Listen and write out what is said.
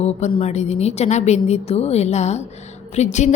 Open ಮಾಡಿದ್ದೀನಿ. ಚೆನ್ನಾಗಿ ಬೆಂದಿತ್ತು ಎಲ್ಲ. ಫ್ರಿಜ್ಜಿಂದ.